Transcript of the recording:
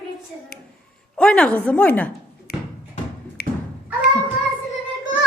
Oyna kızım oyna.